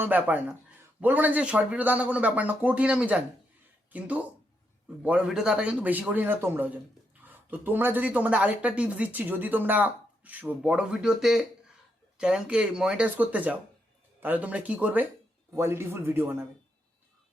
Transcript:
ব্যাপার না। বলবো না যে শর্ট ভিডিও দাঁড়ানো কোনো ব্যাপার না, কঠিন আমি জানি, কিন্তু বড় ভিডিও দেওয়াটা কিন্তু বেশি কঠিন, এটা তোমরাও জানো। তো তোমরা যদি তোমাদের আরেকটা টিপস দিচ্ছি, যদি তোমরা বড় ভিডিওতে চ্যানেলকে মনিটাইজ করতে চাও, তাহলে তোমরা কি করবে? কোয়ালিটিফুল ভিডিও বানাবে।